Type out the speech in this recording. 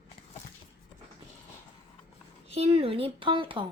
흰 눈이 펑펑.